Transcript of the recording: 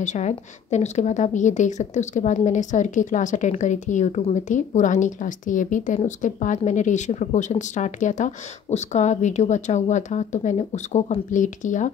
शायद। Then उसके बाद आप ये देख सकते हो। उसके बाद मैंने सर की क्लास अटेंड करी थी, यूट्यूब में थी, पुरानी क्लास थी ये भी। Then उसके बाद मैंने ratio proportion start किया था, उसका वीडियो बचा हुआ था तो मैंने उसको कंप्लीट किया।